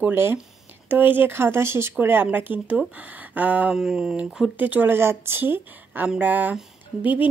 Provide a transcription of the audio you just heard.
কোলে। তো এই যে খাওয়া দাওয়া শেষ করে আমরা কিন্তু ঘুরতে চলে যাচ্ছি। আমরা বিভিন্ন।